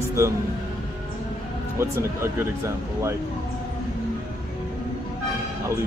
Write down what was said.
Them, what's a good example? Like, I'll leave.